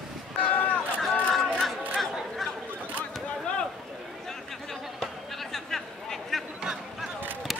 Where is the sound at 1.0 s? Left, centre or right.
Centre.